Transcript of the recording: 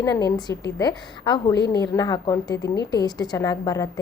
ನೆನೆಸಿಟ್ಟಿದ್ದೆ, ಆ ಹುಳಿ ನೀರನ್ನ ಹಾಕ್ಕೊತಿದ್ದೀನಿ, ಟೇಸ್ಟ್ ಚೆನ್ನಾಗಿ ಬರುತ್ತೆ.